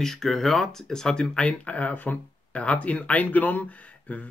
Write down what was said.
Nicht gehört. Er hat ihn eingenommen.